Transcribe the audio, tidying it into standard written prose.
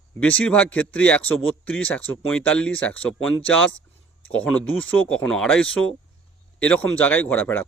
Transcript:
বেশিরভাগ ক্ষেত্রে 132, 145, 150, কখনো 200, কখনো 250 এরকম জায়গায় ঘোরাফেরা।